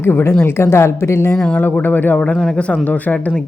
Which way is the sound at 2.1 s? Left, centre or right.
Centre.